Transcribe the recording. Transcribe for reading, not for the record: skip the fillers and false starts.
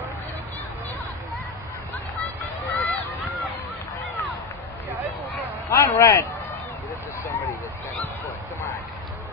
On red. Get it to somebody that's got a foot. Come on.